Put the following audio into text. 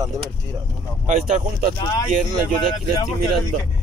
Ahí está junto a tus piernas, yo de aquí la estoy mirando.